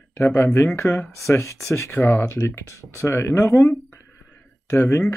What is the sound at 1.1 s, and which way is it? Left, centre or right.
Speech, left.